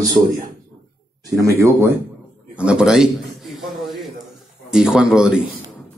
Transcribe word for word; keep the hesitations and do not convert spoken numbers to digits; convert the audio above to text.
Soria. Si no me equivoco, ¿eh? Anda por ahí. Y Juan Rodríguez también. Y Juan Rodríguez.